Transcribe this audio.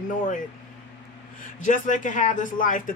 Ignore it. Just so they can have this life that